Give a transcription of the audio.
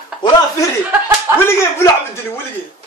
Walaa firi, weligay bulac ma dilin weligay.